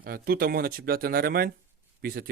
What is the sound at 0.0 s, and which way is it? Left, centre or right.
Speech, right.